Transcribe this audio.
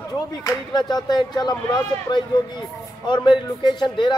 जो भी खरीदना चाहता है इंशाल्लाह मुनासिब प्राइस होगी। और मेरी लोकेशन डेरा।